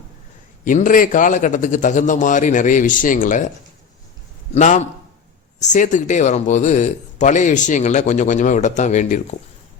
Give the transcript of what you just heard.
இன்றைய காலகட்டத்துக்கு தகுந்த மாதிரி நிறைய விஷயங்களை நாம் சேர்த்துக்கிட்டே வரும்போது பழைய விஷயங்களை கொஞ்சம் கொஞ்சமாக விடத்தான் வேண்டியிருக்கும்.